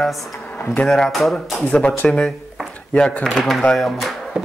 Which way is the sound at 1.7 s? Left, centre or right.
Left.